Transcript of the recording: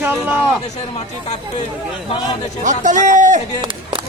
বাংলাদেশের মাটি কাঁপবে, বাংলাদেশের।